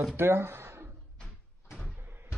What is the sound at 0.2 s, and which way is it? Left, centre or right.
Speech, right.